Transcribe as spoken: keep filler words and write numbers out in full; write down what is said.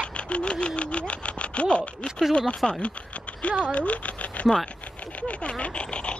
What? Just because you want my phone? No. Right. It's not that.